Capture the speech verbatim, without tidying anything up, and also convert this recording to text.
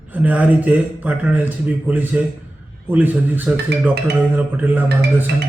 અને આ રીતે પાટણ એલસીબી પોલીસે પોલીસ અધિક્ષક શ્રી ડૉક્ટર રવિન્દ્ર પટેલના માર્ગદર્શન.